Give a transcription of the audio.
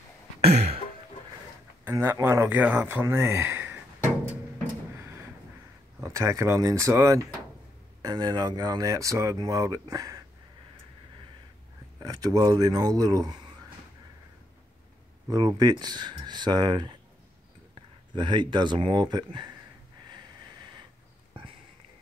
And that one will go up on there. I'll tack it on the inside and then I'll go on the outside and weld it. I have to weld in all little bits so the heat doesn't warp it.